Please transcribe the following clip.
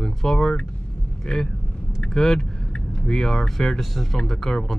Moving forward. Okay, good. We are fair distance from the curb on